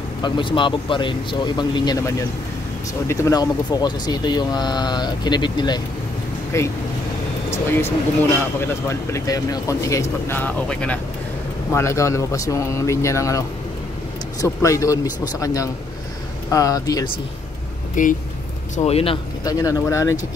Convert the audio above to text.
Pag may sumabog pa rin, so ibang linya naman yun. So dito muna ako mag-focus kasi ito yung kinabit nila eh. Okay. So ayusin ko muna, pagkatapos balik tayo ng konti guys pag na okay ka na. Mahalaga lumabas yung linya ng ano, supply doon mismo sa kanyang DLC. Okay. So yun na, kita nyo na, nawala na yung check.